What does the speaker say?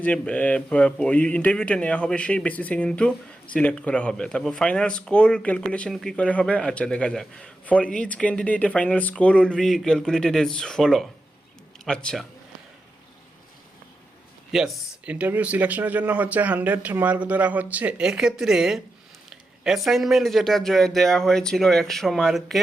যে ইন্টারভিউটা নেওয়া হবে, সেই বেসিসে কিন্তু সিলেক্ট করা হবে। তারপর final score calculation কী করে হবে? আচ্ছা, দেখা যাক। For each candidate, final score will be calculated as follow. আচ্ছা, ইয়েস, ইন্টারভিউ সিলেকশনের জন্য হচ্ছে 100 মার্ক ধরা হচ্ছে। এক্ষেত্রে অ্যাসাইনমেন্ট যেটা দেওয়া হয়েছিল 100 মার্কের।